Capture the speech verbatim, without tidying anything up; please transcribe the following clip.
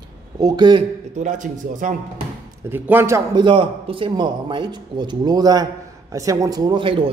Ok, thì tôi đã chỉnh sửa xong. Thì quan trọng bây giờ tôi sẽ mở máy của chủ lô ra xem con số nó thay đổi.